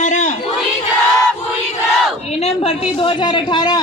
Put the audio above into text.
पूरी करो, पूरी करो। एएनएम भर्ती 2018।